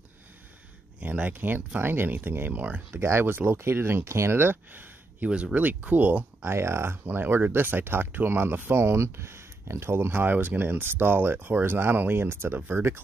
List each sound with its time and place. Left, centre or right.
0.9 s speech: right
3.0 s speech: right
5.3 s speech: right
6.5 s speech: right